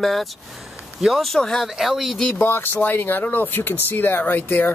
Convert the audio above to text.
Mats. You also have LED box lighting. I don't know if you can see that right there.